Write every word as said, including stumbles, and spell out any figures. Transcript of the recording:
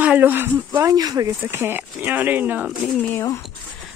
A los baños porque esto es que mi orina, mi mío.